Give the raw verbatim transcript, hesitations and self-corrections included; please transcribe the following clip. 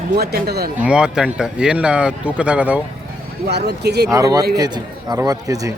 ಮೂವತ್ತೆಂಟು ಅದಾವ. ಮೂವತ್ತೆಂಟು. ಏನು ತೂಕದಾಗ ಅದಾವು? ಇವು ಅರವತ್ತು ಕೆಜಿ. ಅರವತ್ತು ಕೆ ಜಿ, ಅರವತ್ತು ಕೆ ಜಿ.